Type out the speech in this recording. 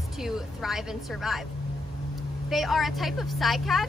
To thrive and survive. They are a type of cycad.